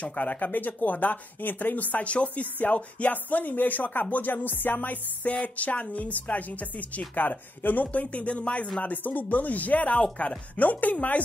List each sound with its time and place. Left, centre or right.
0.0 s speech: left
8.8 s speech: left